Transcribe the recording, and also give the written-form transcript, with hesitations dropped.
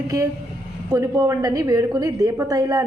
కొనిపోవండని వేడుకుని దీపతైలాన్ని.